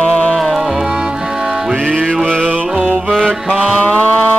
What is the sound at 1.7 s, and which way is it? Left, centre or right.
Music, left.